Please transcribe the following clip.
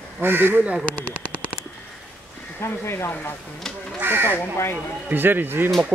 ꯀꯩꯅꯣ ꯂꯥꯛꯑꯦꯀꯣ ꯃꯣꯏꯁꯦ꯫ ꯃꯁꯥ ꯃꯁꯥꯒꯤ ꯔꯥꯎꯟ ꯂꯥꯛꯄꯅꯦ꯫ ꯆꯥꯎꯕ ꯑꯃ ꯄꯥꯏꯔꯤ꯫ ꯄꯤꯖꯔꯤꯁꯤ ꯃꯀꯣꯏ꯫